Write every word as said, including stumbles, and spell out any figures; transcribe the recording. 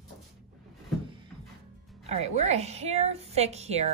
All right, we're a hair thick here.